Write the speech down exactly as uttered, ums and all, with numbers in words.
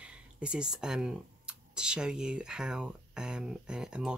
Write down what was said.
This is um, to show you how um, a, a modern